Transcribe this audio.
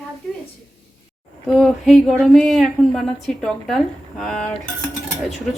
তো এই গরমে এখন বানাচ্ছি টক ডাল, আর ছোটো।